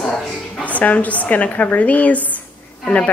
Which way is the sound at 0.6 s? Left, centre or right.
Left.